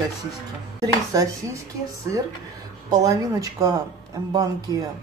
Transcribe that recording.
Сосиски. 3 сосиски, сыр, половиночка банки.